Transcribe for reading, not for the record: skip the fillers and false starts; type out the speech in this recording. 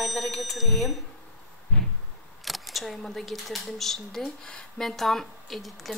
Çayları götüreyim. Çayımı da getirdim şimdi. Ben tam editleme.